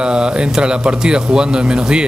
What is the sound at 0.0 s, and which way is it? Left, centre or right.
Speech, centre.